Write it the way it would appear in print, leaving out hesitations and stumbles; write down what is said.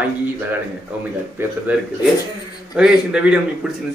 வாங்கி விளையாடுங்க. ஓ my God, paper தான் இருக்குது. ஓகே, இந்த வீடியோ உங்களுக்கு பிடிச்சிருந்துச்சு.